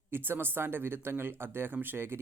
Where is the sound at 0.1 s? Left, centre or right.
Right.